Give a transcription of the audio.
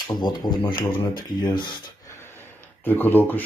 Bo odporność lornetki jest tylko do